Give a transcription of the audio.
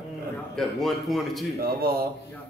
Got one point at you. Come on.